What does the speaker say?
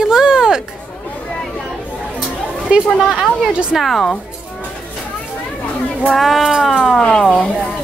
Look! These were not out here just now. Wow.